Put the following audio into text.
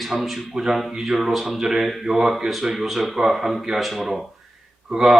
39장 2절로 3절에 여호와께서 요셉과 함께 하심으로 그가